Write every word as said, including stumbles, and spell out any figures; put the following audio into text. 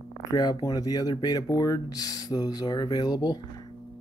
Grab one of the other beta boards, those are available.